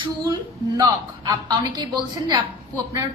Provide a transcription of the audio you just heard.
চুল, নখ, অনেকেই বলছেন যে আপু আপনার